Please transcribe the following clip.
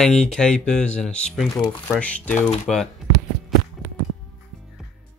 Tangy capers and a sprinkle of fresh dill, but.